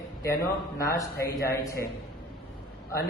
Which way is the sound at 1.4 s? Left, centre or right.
Centre.